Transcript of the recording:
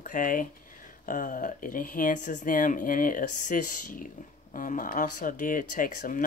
Okay, it enhances them and it assists you. I also did take some